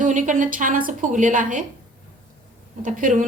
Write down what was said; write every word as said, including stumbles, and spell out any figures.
दोन्हीकडनं छान असं फुगलेलं आहे. आता फिरवून.